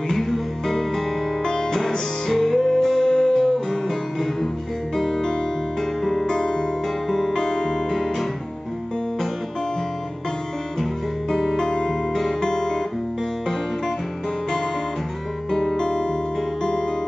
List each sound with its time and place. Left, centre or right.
0.1 s music: centre
4.9 s music: centre
10.8 s guitar: centre
11.5 s music: centre
12.1 s music: centre
15.5 s music: centre